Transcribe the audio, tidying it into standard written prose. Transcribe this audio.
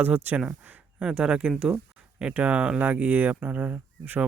হচ্ছে না, হ্যাঁ, তারা কিন্তু এটা লাগিয়ে আপনারা সব।